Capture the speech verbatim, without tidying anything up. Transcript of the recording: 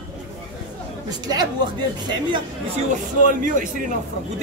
باش تلعب واخدين تسعمية باش يوصلوها ل مية وعشرين الف فرنك.